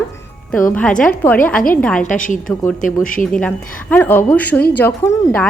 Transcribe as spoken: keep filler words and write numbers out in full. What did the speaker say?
তো ভাজার পরে আগে ডালটা সিদ্ধ করতে বসিয়ে দিলাম। আর অবশ্যই যখন ডাল